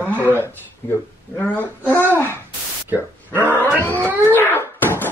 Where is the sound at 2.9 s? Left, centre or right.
Right.